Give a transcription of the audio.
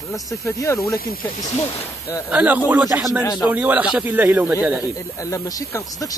على الصفة ديالو، ولكن كاسمه. أنا أقول وتحمل المسؤولية ولا أخشى في الله لومة لائم. لا ماشي كنقصدكش.